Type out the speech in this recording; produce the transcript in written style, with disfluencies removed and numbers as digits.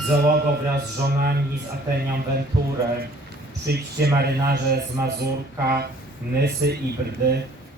Załogo wraz z żonami z Atenią Venturę. Przyjdźcie marynarze z Mazurka, Nysy i Brdy.